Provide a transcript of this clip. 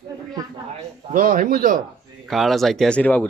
যাও হিমু যাও। কালা যাইতে আছে রে বাবু।